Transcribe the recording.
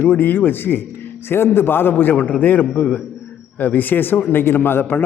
திருவடியையும் வச்சு சேர்ந்து பாத பூஜை பண்ணுறதே ரொம்ப விசேஷம். இன்றைக்கி நம்ம அதை பண்ண.